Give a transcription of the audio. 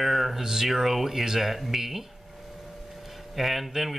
Where 0 is at B. And then we